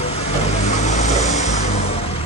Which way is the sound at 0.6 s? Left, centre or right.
Left.